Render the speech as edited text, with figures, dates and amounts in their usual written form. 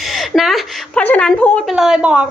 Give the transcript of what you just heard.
นะ เพราะฉะนั้นพูดไปเลยบอก